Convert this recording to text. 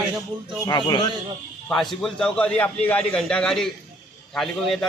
हा, बोला. फाशीपूल चौकात ही आपली गाडी घंटा गाडी खाली करून येतात.